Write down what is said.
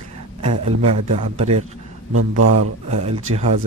المعدة عن طريق منظار الجهاز.